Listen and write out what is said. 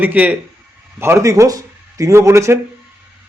এদিকে ভারতী ঘোষ তিনিও বলেছেন।